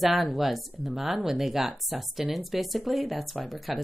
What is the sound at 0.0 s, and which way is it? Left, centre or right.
Speech, centre.